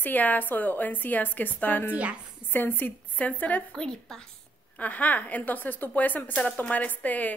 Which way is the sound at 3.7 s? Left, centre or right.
Centre.